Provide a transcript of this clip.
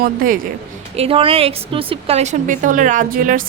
মধ্যে এই যে এই ধরনের এক্সক্লুসিভ কালেকশন পেতে হলে রাজ জুয়েলার্স।